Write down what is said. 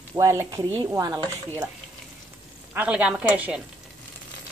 Waa la kariyey, waana la shiilay. Caqligaa ma ka hesheen?